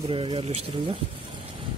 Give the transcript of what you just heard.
Buraya yerleştirildi.